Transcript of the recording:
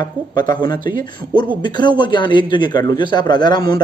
आपको पता होना चाहिए। और वो बिखरा हुआ ज्ञान एक जगह कर लो। जैसे आप राजा राम मोहन।